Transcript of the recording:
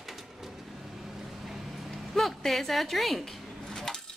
Look, there's our drink.